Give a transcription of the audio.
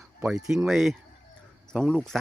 ปล่อยทิ้งไว้ สองลูก